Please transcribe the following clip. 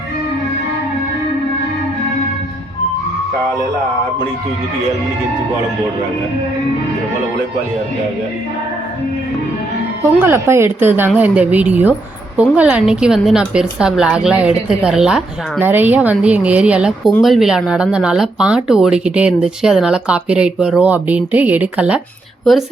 காலையில் 6 மணிக்கு தூங்கிட்டு 7 மணிக்கு எழுந்துச்சி கோலம் போடுறாங்க. எவ்வளோ உழைப்பாளியாக இருக்காங்க. பொங்கல் அப்போ எடுத்தது தாங்க இந்த வீடியோ. பொங்கல் அன்னைக்கு வந்து நான் பெருசாக விளாக்லாம் எடுத்துக்கறல. நிறையா வந்து எங்கள் ஏரியாவில் பொங்கல் விழா நடந்தனால பாட்டு ஓடிக்கிட்டே இருந்துச்சு. அதனால் காப்பிரைட் வரும் அப்படின்ட்டு எடுக்கலை. ஒரு.